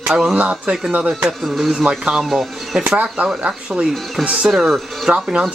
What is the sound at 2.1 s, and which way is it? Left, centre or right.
Speech, centre.